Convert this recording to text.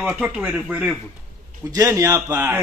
Watoto werevu werevu. Kujeni hapa.